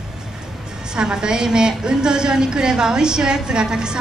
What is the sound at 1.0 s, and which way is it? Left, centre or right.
A woman's voice, centre.